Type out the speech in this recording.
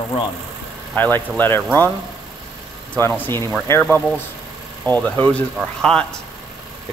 Run. I like to let it run until I don't see any more air bubbles. All the hoses are hot. The